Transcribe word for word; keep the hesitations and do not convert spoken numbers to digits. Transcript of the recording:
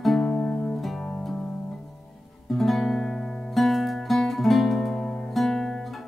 (no speech)